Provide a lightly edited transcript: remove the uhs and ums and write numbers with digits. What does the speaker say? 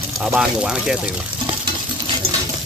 Ba người quản che tiểu.